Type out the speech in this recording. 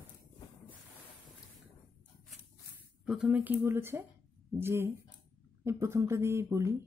প্রথমে কি বলেছে যে, আমি প্রথমটা দিয়েই বলি।